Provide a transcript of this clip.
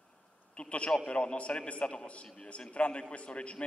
Tutto ciò però non sarebbe stato possibile se entrando in questo reggimento.